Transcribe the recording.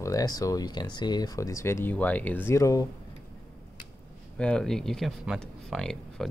Over there, so you can say for this value y is 0. Well, you can find it for